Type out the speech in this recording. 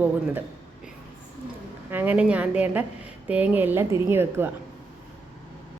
പോകുന്നത്. അങ്ങനെ ഞാൻ തേങ്ങയെല്ലാം തിരിങ്ങി വെക്കുക.